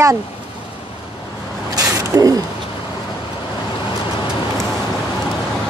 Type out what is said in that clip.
Yan.